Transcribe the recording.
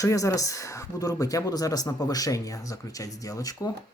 Що я зараз буду робити? Я буду зараз на повишення заключати сделочку.